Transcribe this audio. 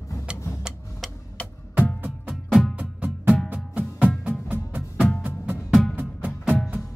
(no speech)